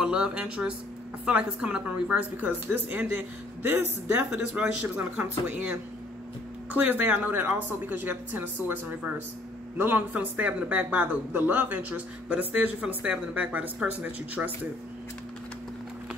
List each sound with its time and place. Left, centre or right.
0.0 s a woman's voice: centre; by 8.7 s right
9.8 s a woman's voice: right